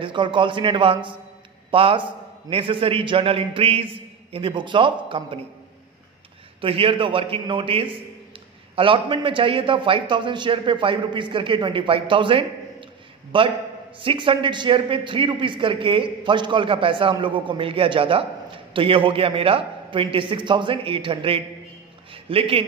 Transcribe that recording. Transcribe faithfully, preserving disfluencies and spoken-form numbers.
Is called calls in advance. Pass necessary journal entries in the books of company. तो here the working note is, allotment में चाहिए था five thousand share पे five rupees करके twenty five thousand, but six hundred share पे three rupees करके first call का पैसा हम लोगों को मिल गया ज्यादा, तो ये हो गया मेरा twenty six thousand eight hundred. लेकिन।